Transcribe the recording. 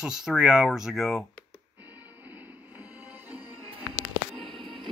This was 3 hours ago.